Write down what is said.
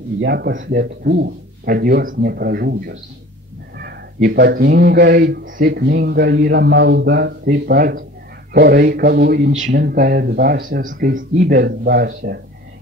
Ją paslėptų, kad jos nepražudžius. Ypatingai sėkminga yra malda taip pat po reikalų į šventąją dvasią, skaistybės dvasią.